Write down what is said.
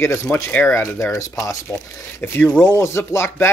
Get as much air out of there as possible. If you roll a Ziploc bag